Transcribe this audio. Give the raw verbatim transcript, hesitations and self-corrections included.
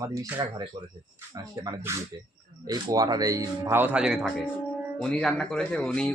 আমাদের বিশাখা ঘরে করেছে, মানে সে মানে সিডনিতে এই কোয়ার্টার এই ভারত হাজনে থাকে, উনি রান্না করেছে, উনি।